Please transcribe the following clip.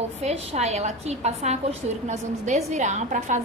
Vou fechar ela aqui, passar a costura que nós vamos desvirar pra fazer.